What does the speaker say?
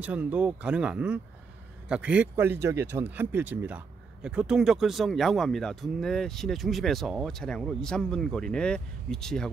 펜션도 가능한 계획관리지역의 전 한 필지입니다. 교통 접근성 양호합니다. 둔내 시내 중심에서 차량으로 2, 3분 거리 내 위치하고.